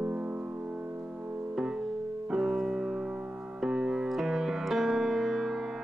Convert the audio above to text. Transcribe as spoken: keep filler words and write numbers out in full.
(no speech)